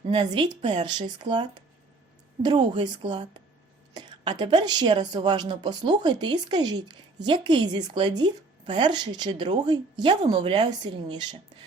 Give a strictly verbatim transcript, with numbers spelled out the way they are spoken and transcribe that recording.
Назвіть перший склад, другий склад. А тепер ще раз уважно послухайте і скажіть, який зі складів, перший чи другий, я вимовляю сильніше.